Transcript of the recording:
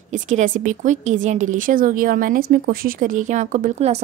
इसकी recipe quick, easy and delicious होगी और मैंने इसमें कोशिश करी है कि मैं आपको बिल्कुल आसान।